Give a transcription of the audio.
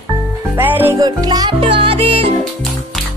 Very good. Clap to Adil.